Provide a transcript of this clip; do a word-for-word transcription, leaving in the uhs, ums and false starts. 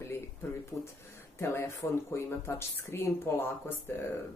Prvi put telefon koji ima touch screen, polako ste.